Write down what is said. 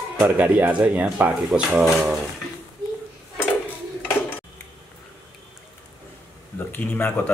तरकारी आज यहाँ पाकेको छ। ल किनेमाको।